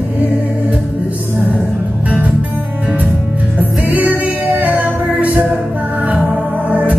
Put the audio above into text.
In this land, I feel the embers of my heart.